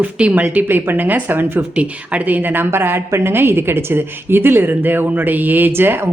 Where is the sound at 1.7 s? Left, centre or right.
Right.